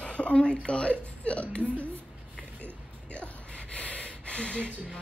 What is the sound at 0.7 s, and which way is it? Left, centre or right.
Whimper, left.